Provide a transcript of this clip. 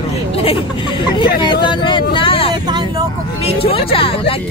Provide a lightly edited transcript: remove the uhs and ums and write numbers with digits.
Eso no es nada. Está loco. Mi chucha. La